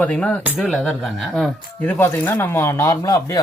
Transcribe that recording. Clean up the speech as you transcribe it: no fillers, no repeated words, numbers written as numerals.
பார்த்தீங்கன்னா இது லெதர் தாங்க. இது பார்த்தீங்கன்னா நம்ம நார்மலாக அப்படியே.